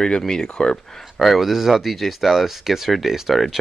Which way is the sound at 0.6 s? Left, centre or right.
Centre.